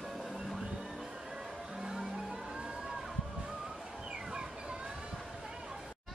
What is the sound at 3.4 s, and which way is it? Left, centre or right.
Music, centre.